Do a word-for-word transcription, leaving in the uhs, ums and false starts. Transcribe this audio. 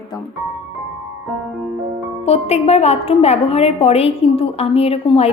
একদম। প্রত্যেকবার বাথরুম ব্যবহারের পরেই কিন্তু আমি এরকম।